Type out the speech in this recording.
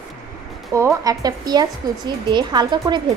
ও একটা পেঁয়াজ কুচি দিয়ে হালকা করে ভেজে।